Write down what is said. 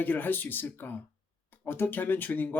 이야기를 할 수 있을까? 어떻게 하면 주님과